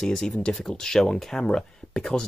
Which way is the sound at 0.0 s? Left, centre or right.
Centre.